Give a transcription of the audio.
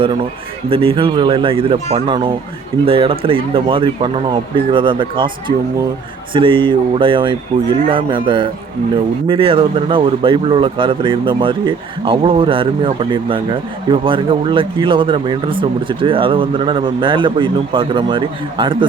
வரணும், இந்த நிகழ்வுகளெல்லாம் இதில் பண்ணணும், இந்த இடத்துல இந்த மாதிரி பண்ணணும் அப்படிங்கிறத அந்த காஸ்டியூமு, சிலை, உடையமைப்பு எல்லாமே அந்த உண்மையிலேயே அதை வந்து என்னென்னா ஒரு பைபிள் உள்ள காலத்தில் இருந்த மாதிரி அவ்வளோ ஒரு அருமையாக பண்ணியிருந்தாங்க. இப்போ பாருங்கள், உள்ள கீழே வந்து நம்ம என்ட்ரன்ஸில் முடிச்சுட்டு அதை வந்து என்னென்னா நம்ம மேலே போய் இன்னும் பார்க்குற மாதிரி அடுத்த.